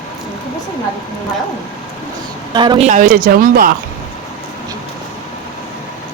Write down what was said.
ખબર છે ને મારી આવું. આરોહી આવે છે જમવા.